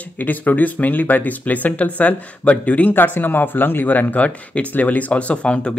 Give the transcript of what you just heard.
It is produced mainly by this placental cell, but during carcinoma of lung, liver and gut, its level is also found to be